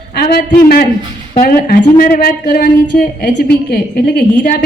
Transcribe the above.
આ વાત થઈ મારી, પણ આજે મારે વાત કરવાની છે એચબીકે એટલે કે હીરાબેન.